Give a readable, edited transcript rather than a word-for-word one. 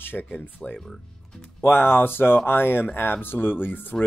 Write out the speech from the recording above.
Chicken flavor. Wow, so I am absolutely thrilled.